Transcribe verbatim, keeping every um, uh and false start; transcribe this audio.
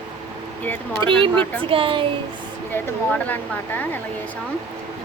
ఇదైతే మోడల్ అనమాట. గైస్. ఇదైతే మోడల్ అనమాట. ఇలా చేసాం.